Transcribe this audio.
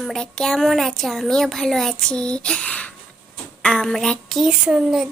তোমরা কেমন আছো? আমিও ভালো আছি। আমরা কি সুন্দর।